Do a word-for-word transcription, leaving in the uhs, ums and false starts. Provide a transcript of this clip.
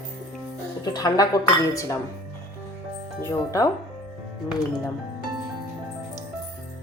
একটু ঠান্ডা করতে দিয়েছিলাম, যে ওটাও নিয়ে নিলাম।